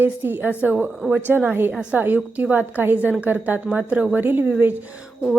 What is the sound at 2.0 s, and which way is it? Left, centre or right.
A woman's voice, right.